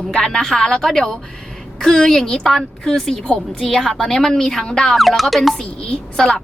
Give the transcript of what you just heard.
กันนะคะ แล้วก็เดี๋ยว คืออย่างนี้ตอนคือสีผมจีอะค่ะ ตอนนี้มันมีทั้งดำแล้วก็เป็นสีสลับ